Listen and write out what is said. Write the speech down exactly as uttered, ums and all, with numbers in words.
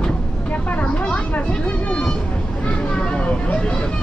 Il n'y a pas la moindre place de.